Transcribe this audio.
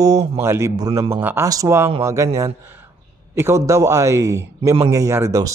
Mga libro ng mga aswang, mga ganyan. Ikaw daw ay may mangyayari daw.